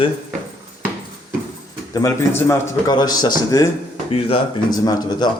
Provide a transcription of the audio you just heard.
Deməli, birinci mərtəbə qaraj hissəsidir. Bir də birinci mərtəbədə.